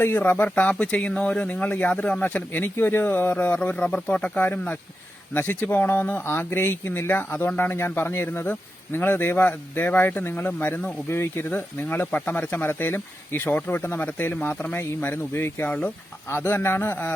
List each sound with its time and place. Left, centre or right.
0.0 s speech: left